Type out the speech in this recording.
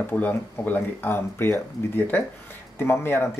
පුළුවන් ඔයගොල්ලන්ගේ ප්‍රිය විදියට. ඉතින් මම මේ අරන්.